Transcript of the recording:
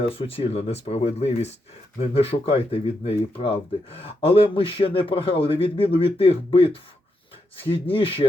Суцільна несправедливість, не шукайте від неї правди. Але ми ще не програли, на відміну від тих битв східніше.